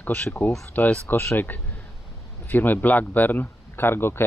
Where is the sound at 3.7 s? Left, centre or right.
Left.